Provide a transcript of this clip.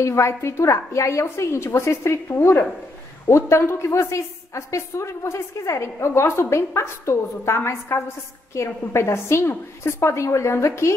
Ele vai triturar. E aí é o seguinte, vocês trituram o tanto que vocês, a espessura que vocês quiserem. Eu gosto bem pastoso, tá? Mas caso vocês queiram com um pedacinho, vocês podem ir olhando aqui.